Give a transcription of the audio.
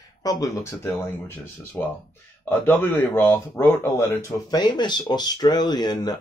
Probably looks at their languages as well. W.E. Roth wrote a letter to a famous Australian